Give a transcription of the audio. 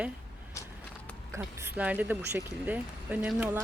Kaktüslerde de bu şekilde. Önemli olan